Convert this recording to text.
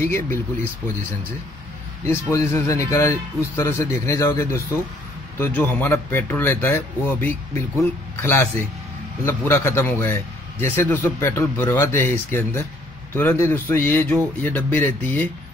ठीक है, बिल्कुल इस पोजीशन से निकाला, उस तरह से देखने जाओगे दोस्तों तो जो हमारा पेट्रोल रहता है वो अभी बिल्कुल खलास है, मतलब पूरा ख़त्म हो गया है। जैसे दोस्तों पेट्रोल भरवाते हैं इसके अंदर, तुरंत ही दोस्तों ये जो ये डब्बी रहती है।